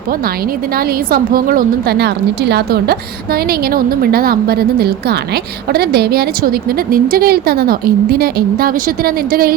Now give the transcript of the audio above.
അപ്പോൾ നയന ഇതിനാൽ ഈ സംഭവങ്ങളൊന്നും തന്നെ അറിഞ്ഞിട്ടില്ലാത്തതുകൊണ്ട് നയന ഇങ്ങനെ ഒന്നും മിണ്ടാതെ അമ്പരന്ന് നിൽക്കുകയാണേ. ഉടനെ ദേവയാനി ചോദിക്കുന്നുണ്ട്, നിന്റെ കയ്യിൽ തന്നോ? എന്തിന്, എന്താവശ്യത്തിനാണ് നിന്റെ കയ്യിൽ